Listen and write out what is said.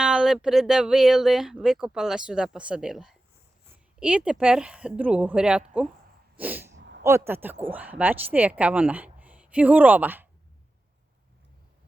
Придавили, викопала сюди, посадила. І тепер другу грядку. От таку. Бачите, яка вона фігурова.